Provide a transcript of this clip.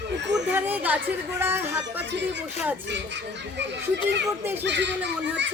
পুকুর ধারে গাছের গোড়ায় হাত পা ছড়িয়ে বসে আছি, শুটিং করতে এসেছি বলে মনে হচ্ছে।